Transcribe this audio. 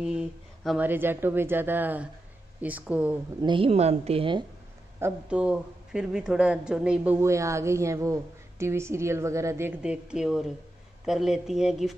हमारे जाटों में ज़्यादा इसको नहीं मानते हैं। अब तो फिर भी थोड़ा जो नई बहुएं आ गई हैं वो टीवी सीरियल वगैरह देख देख के और कर लेती हैं गिफ्ट।